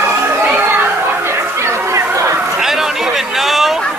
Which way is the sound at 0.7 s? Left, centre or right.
Right.